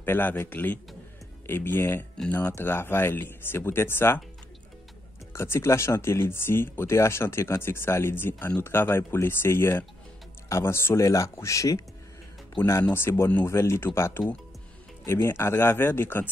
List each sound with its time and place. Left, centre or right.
0.0 s speech: left
2.5 s speech: left
5.3 s speech: left